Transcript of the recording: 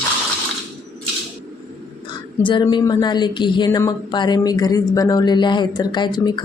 जर मी म्हणाले की हे नमक पारे मी घरीच बनवलेले आहे, तर काय तुम्ही?